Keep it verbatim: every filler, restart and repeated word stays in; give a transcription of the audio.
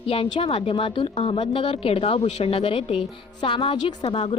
यांच्या माध्यमातून अहमदनगर केडगाव भूषणनगर येथे सामाजिक सभागृह.